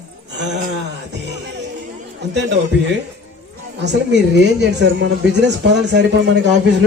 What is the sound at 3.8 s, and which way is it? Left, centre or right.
A woman's voice, right.